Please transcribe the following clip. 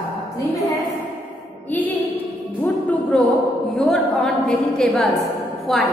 3 में है, is it good to grow your own vegetables, why?